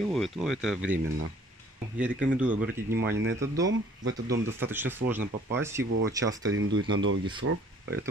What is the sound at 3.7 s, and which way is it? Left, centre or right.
Speech, right.